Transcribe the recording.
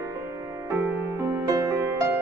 (no speech)